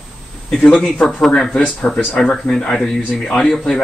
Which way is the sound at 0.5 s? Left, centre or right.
Centre.